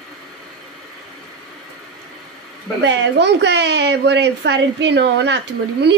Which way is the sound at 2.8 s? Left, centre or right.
Right.